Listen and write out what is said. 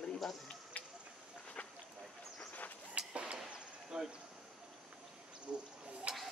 រីបាត់។